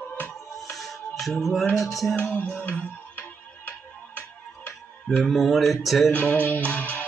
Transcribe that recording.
Je vois la terre en bas. Le monde est tellement.